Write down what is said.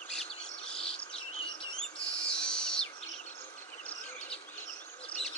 (no speech)